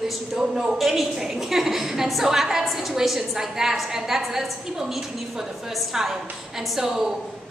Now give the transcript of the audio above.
You don't know anything. And so I've had situations like that, and that's people meeting you for the first time. And so